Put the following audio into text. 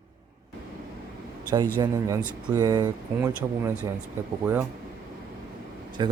자, 이제는 연습 후에 공을 쳐보면서 연습해보고요. 제가